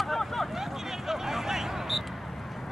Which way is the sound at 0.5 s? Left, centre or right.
Centre.